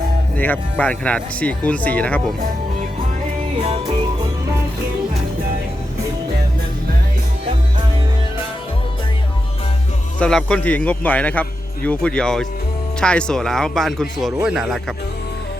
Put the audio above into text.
นี่ครับบ้านขนาด4คูณ4นะครับผม สำหรับคนที่งบหน่อยนะครับ อยู่ผู้เดียวชายโสดแล้วบ้านคนโสดโอ้ยน่ารักครับ